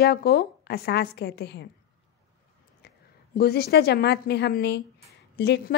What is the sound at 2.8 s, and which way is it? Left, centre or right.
A woman's voice, left.